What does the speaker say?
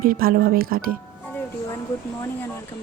বেশ ভালোভাবেই কাটে। Hello everyone, good morning and welcome.